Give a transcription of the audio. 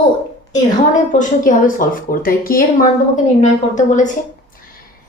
এই ধরনের প্রশ্ন কীভাবে সলভ করতে হয়? কে এর মান তোমাকে নির্ণয় করতে বলেছে।